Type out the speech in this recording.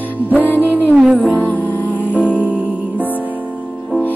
Burning in your eyes.